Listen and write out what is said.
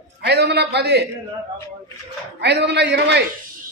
510, 520.